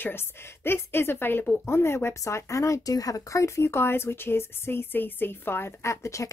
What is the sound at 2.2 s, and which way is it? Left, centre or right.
Speech, left.